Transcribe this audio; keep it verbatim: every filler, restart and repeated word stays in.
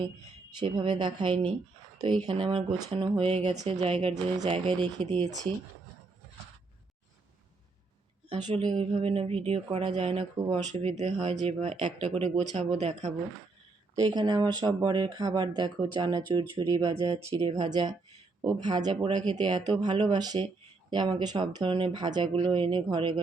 সেভাবে দেখাইনি। তো এইখানে আমার গোছানো হয়ে গেছে, জায়গার জিনিস জায়গায় রেখে দিয়েছি। আসলে ওইভাবে না ভিডিও করা যায় না, খুব অসুবিধে হয় যে বা একটা করে গোছাবো দেখাবো। তো এখানে আমার সব বরের খাবার দেখো, চানাচুর, ঝুরি ভাজা, চিড়ে ভাজা। ও ভাজা পোড়া খেতে এত ভালোবাসে যে আমাকে সব ধরনের ভাজাগুলো এনে ঘরে ঘরে।